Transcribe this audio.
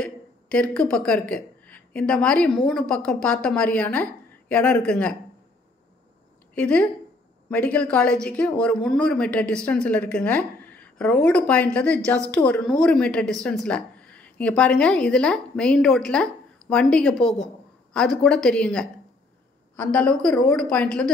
தெற்கு பக்கம் இருக்குது. இந்த மாதிரி 3 பக்கம் பார்த்த மாதிரியான இடம் இருக்குங்க. இது மெடிக்கல் காலேஜுக்கு ஒரு 300 மீட்டர் டிஸ்டன்ஸில் இருக்குங்க. ரோடு பாயிண்ட்லேருந்து ஜஸ்ட் ஒரு 100 மீட்டர் டிஸ்டன்ஸில். இங்கே பாருங்கள், இதில் மெயின் ரோட்டில் வண்டிங்க போகும், அது கூட தெரியுங்க. அந்த அளவுக்கு ரோடு பாயிண்ட்லேருந்து.